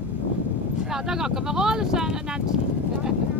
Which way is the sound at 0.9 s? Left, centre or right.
Centre.